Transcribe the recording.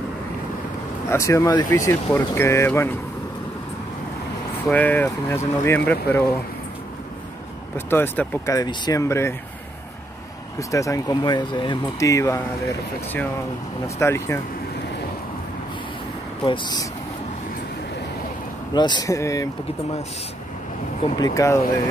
Ha sido más difícil porque, bueno, fue a finales de noviembre, pero pues toda esta época de diciembre, que ustedes saben cómo es, de emotiva, de reflexión, de nostalgia, pues lo hace un poquito más complicado de